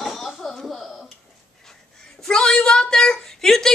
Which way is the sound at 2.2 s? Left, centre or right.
Centre.